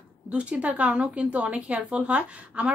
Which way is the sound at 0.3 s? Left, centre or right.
Right.